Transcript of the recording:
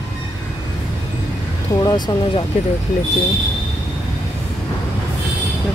थोड़ा सा मैं जाके देख लेती हूँ।